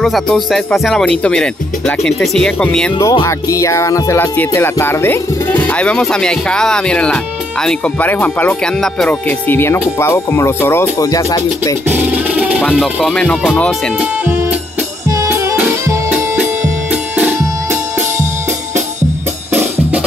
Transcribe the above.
A todos ustedes, pásenla bonito, miren, la gente sigue comiendo, aquí ya van a ser las 7 de la tarde. Ahí vemos a mi ahijada, mírenla, a mi compadre Juan Pablo que anda, pero que si bien ocupado como los Orozcos, ya sabe usted, cuando comen no conocen.